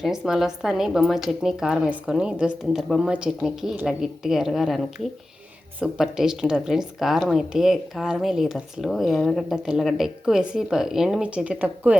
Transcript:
Friends మళ్ళీ వస్తాను. బొమ్మ చట్నీ కారం వేసుకొని దోశ తింటారు. బొమ్మ చట్నీకి ఇలా గట్టిగా ఎరగారానికి సూపర్ టేస్ట్ ఉంటుంది ఫ్రెండ్స్. కారం అయితే కారమే లేదు అసలు. ఎర్రగడ్డ తెల్లగడ్డ ఎక్కువ వేసి ఎండుమిర్చి అయితే తక్కువ.